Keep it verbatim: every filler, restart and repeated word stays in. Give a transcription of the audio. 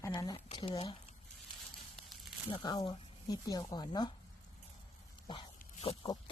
อันนั้นอะเชื้อ แล้วก็เอานิดเดียวก่อนเนาะ ไปกบกบ.